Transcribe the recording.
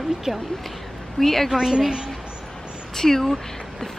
Where are we going? We are going to the